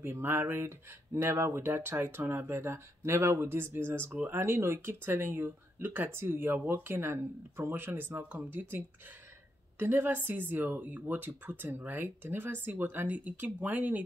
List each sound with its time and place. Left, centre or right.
0.0 s speech: right